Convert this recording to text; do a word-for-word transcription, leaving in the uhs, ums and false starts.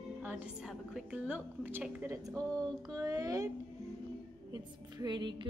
I'll just have a quick look, check that it's all good. It's pretty good.